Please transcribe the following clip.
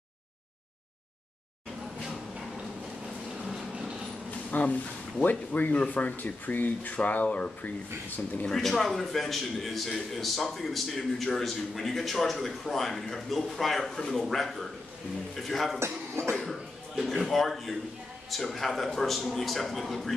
What were you referring to, pre-trial or pre something intervention? Pre-trial intervention is something in the state of New Jersey. When you get charged with a crime and you have no prior criminal record, if you have a good lawyer, you can argue to have that person be accepted into the